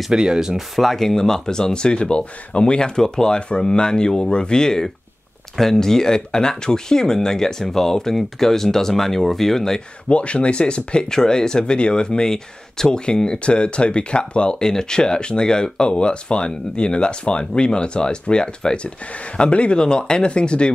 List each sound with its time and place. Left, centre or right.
0.1 s speech: centre
0.6 s speech: centre
10.0 s speech: left